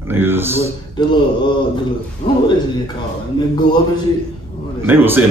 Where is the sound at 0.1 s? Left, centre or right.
Centre.